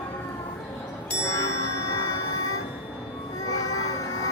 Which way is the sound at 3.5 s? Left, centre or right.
Left.